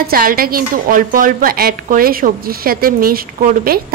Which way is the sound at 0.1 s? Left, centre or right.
Right.